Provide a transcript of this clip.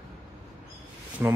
Je